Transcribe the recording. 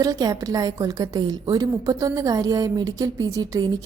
ക്യാപിറ്റലായ കൊൽക്കത്തയിൽ ഒരു 31-കാരിയായ medical PG ട്രെയിനിക്ക്.